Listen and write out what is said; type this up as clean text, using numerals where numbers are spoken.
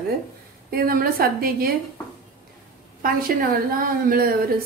ഇത് നമ്മൾ സദ്യക്ക് ഫംഗ്ഷനെല്ലാം നമ്മൾ ഒരു